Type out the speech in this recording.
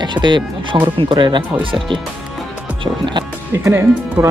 একসাথে সংরক্ষণ করে রাখা হয়েছে আর কি সব এখানে। এখানে।